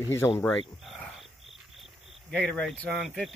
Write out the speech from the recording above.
He's on break. Gatorade, son. 50.